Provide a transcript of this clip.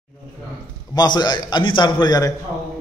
ꯃꯥꯁꯨ ꯑꯅꯤ ꯆꯥꯟꯈ꯭ꯔꯣ ꯌꯥꯔꯦ꯫